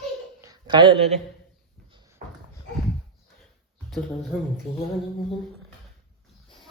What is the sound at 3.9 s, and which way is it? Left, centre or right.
Speech, centre.